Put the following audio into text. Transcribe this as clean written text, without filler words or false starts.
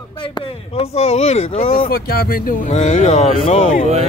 Baby. What's up with it, girl? What the fuck y'all been doing? Man, you already know, man.